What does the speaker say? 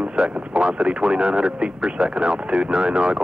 Seconds, velocity 2,900 feet per second, altitude 9 nautical.